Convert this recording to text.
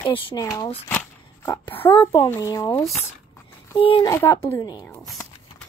nails. Got purple nails. And I got blue nails.